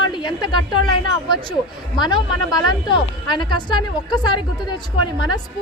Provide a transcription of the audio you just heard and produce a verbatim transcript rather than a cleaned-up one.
వాళ్ళు ఎంత గట్టోళ్ళైనా అవ్వచ్చు. మనం మన బలంతో ఆయన కష్టాన్ని ఒక్కసారి గుర్తు తెచ్చుకొని మనస్ఫూర్తి.